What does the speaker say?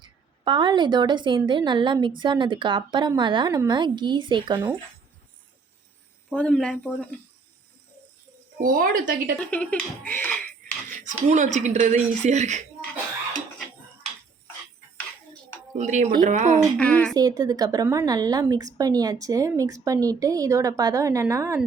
பால் இதோடு சேர்ந்து நல்லா மிக்ஸ் ஆனதுக்கு அப்புறமா தான் நம்ம கீ சேர்க்கணும். போதும்ல, போதும். ஓடு தக்கிட்ட ஸ்பூன் வச்சுக்கின்றது ஈஸியாக இருக்கு. முந்திரியும் போட்டுருவா. இப்போது கீ சேர்த்ததுக்கப்புறமா நல்லா மிக்ஸ் பண்ணியாச்சு. மிக்ஸ் பண்ணிவிட்டு இதோட பதம் என்னென்னா, அந்த